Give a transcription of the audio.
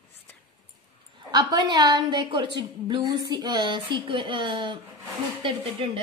അപ്പൊ ഞാൻ കുറച്ച് ബ്ലൂ മുത്തെടുത്തിട്ടുണ്ട്.